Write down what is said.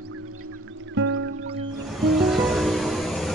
(no speech)